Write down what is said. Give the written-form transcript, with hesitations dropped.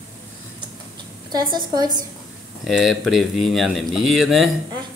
Pra essas coisas. É, previne anemia, né? É.